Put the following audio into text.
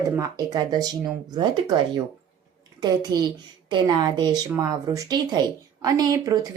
પદ્મા એકાદશીનું વ્રત કર્યું. તેથી તેના દેશમાં વૃષ્ટિ થઈ અને પૃથ્વી.